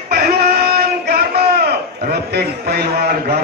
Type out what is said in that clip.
पहलवान गारमा. रफिक पैलवान.